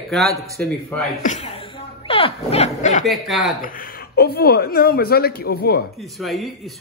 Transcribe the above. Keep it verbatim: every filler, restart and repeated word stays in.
Pecado que você me faz. É pecado. Ô, vô, não, mas olha aqui, ô, vô. Isso aí, isso.